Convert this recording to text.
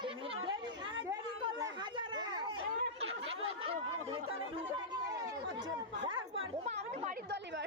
দেরি করলে হাজার। ওমা, আমি তো বাড়ির দল এবার।